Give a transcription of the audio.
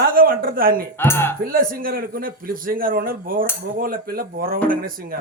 అంటారు దాన్ని. పిల్ల సింగర్ అనుకునే పిలుపు సింగారం ఉండాలి, బొగోళ్ళ పిల్ల బొర్ర సింగారం.